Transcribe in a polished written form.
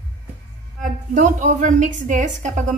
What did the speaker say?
Don't overmix this kapag